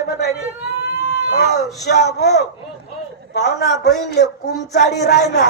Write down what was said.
ओ शाबो, पाहुणा बहीणले कुमचाडी रायना.